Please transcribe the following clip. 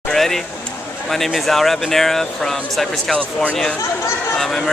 Ready? My name is Al Rabanera from Cypress, California. I'm